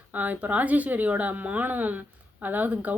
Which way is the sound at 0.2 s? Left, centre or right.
Right.